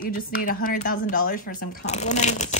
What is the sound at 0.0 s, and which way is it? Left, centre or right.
A woman's voice, left.